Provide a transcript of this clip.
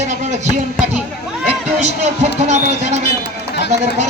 আপনারা জিয়ন কাঠি একটু উষ্ণ অভ্যর্থনা আপনারা জানাবেন আপনাদের।